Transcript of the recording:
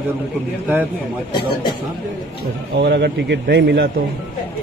अगर उनको मिलता है तो समाज पूरा उनका साथ देगा। और अगर टिकट नहीं मिला तो?